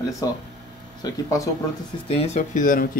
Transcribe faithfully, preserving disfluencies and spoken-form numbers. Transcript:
Olha só. Isso aqui passou por outra assistência, olha o que fizeram aqui.